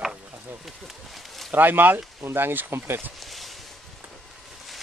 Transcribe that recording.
Also dreimal und dann ist komplett.